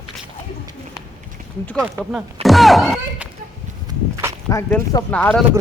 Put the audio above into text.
ఉంచుకో స్వప్న, నాకు తెలుసు స్వప్న ఆడవాళ్ళ.